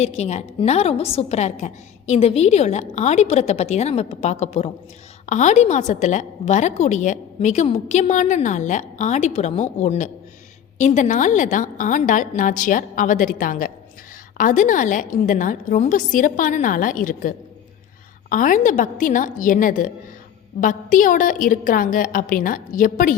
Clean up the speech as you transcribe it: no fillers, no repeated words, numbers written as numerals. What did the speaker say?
இருக்கீங்க? நான் ரொம்ப சூப்பராக இருக்கேன். இந்த வீடியோவில் ஆடிப்பூரத்தை பற்றி தான் நம்ம இப்போ பார்க்க போகிறோம். ஆடி மாதத்தில் வரக்கூடிய மிக முக்கியமான நாளில் ஆடிப்புறமும் ஒன்று. இந்த நாளில் தான் ஆண்டாள் நாச்சியார் அவதரித்தாங்க. அதனால இந்த நாள் ரொம்ப சிறப்பான நாளாக இருக்குது. ஆழ்ந்த பக்தினா என்னது? பக்தியோட இருக்கிறாங்க அப்படின்னா எப்படி?